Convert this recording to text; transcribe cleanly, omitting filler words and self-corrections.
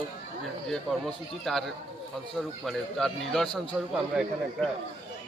যে কর্মসূচি তার ফলস্বরূপ, মানে তার নিদর্শন স্বরূপ আমরা এখানে একটা।